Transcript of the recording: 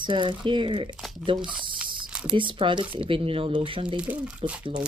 So here, these products, even, you know, lotion, they don't put lotion.